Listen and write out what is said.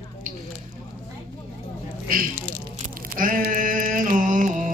Té ꞌnọ.